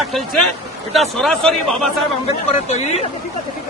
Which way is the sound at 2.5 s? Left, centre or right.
Left.